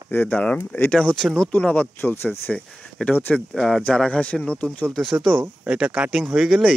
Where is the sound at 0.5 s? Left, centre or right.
Left.